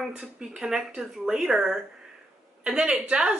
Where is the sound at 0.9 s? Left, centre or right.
Centre.